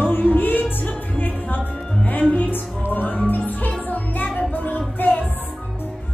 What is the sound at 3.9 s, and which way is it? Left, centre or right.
Music, left.